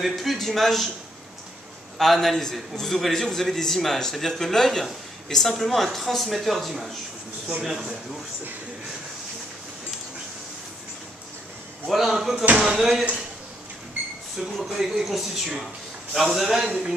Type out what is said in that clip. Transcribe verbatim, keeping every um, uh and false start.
N'avez plus d'images à analyser. Vous ouvrez les yeux, vous avez des images. C'est-à-dire que l'œil est simplement un transmetteur d'images. Que ce soit bien clair. Voilà un peu comment un œil est constitué. Alors vous avez une, une